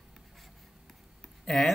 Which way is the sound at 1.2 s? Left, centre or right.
Centre.